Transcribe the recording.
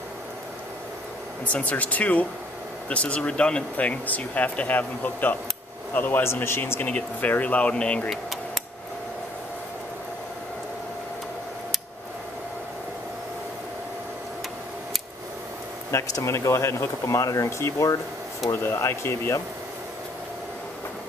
And since there's two, this is a redundant thing, so you have to have them hooked up. Otherwise the machine's going to get very loud and angry. Next, I'm going to go ahead and hook up a monitor and keyboard for the iKVM.